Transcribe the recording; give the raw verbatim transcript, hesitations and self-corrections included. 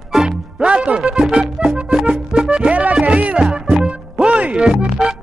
Plato, tierra querida. ¡Uy!